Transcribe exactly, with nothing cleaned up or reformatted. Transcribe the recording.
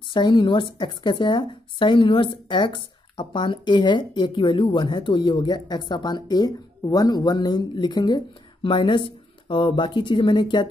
Sine inverse x कैसे आया, sine inverse x upon a है, ए की वैल्यू वन है, तो ये हो गया x upon a one, one नहीं लिखेंगे, माइनस और बाकी चीज़ें मैंने क्या।